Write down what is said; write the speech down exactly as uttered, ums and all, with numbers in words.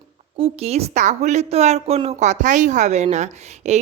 Cookies, তাহলে তো আর কোনো কথাই হবে না। এই।